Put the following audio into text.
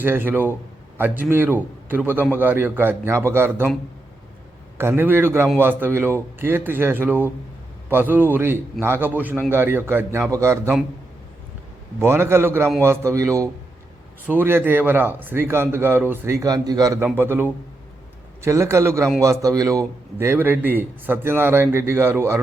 శేషులు అజ్మీరు తిరుపతమ్మ గారి యొక్క జ్ఞాపకార్థం, కన్నెవీడు గ్రామ వాస్తవ్యులు కీర్తిశేషులు పసులూరి నాగభూషణం గారి యొక్క జ్ఞాపకార్థం, బోనకల్లు గ్రామ వాస్తవ్యులు సూర్యదేవర శ్రీకాంత్ గారు శ్రీకాంతి గారు దంపతులు, చిల్లకల్లు గ్రామ వాస్తవ్యులు దేవిరెడ్డి సత్యనారాయణ రెడ్డి గారు.